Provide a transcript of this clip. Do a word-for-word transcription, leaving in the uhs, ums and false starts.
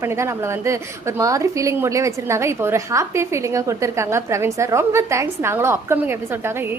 பண்ணி தான் நம்மளை வந்து ஒரு மாதிரி ஃபீலிங் மூட்லேயே வச்சிருந்தாங்க. இப்போ ஒரு ஹாப்பி ஃபீலிங்காக கொடுத்துருக்காங்க பிரவீன் சார். ரொம்ப thanks. நாங்களும் அப்கமிங் எபிசோட்காக.